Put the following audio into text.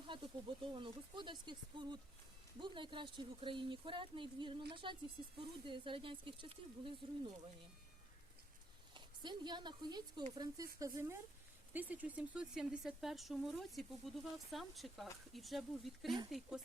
Багато побудовано господарських споруд. Був найкращий в Україні каретний двір. Ну, на жаль, ці всі споруди за радянських часів були зруйновані. Син Яна Хоєцького, Франциск Казимир, в 1771 році побудував в Самчиках і вже був відкритий.